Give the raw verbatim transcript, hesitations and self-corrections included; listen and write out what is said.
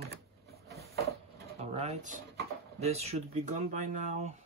Alright, this should be gone by now.